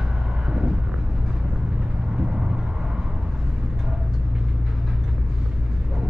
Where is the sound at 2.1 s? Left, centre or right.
Centre.